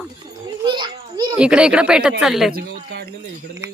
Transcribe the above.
इकडे इकडे पेटत चालले. गवत काढलेलं इकडे.